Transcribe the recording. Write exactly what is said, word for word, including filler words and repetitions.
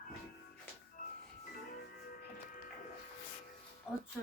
Otur.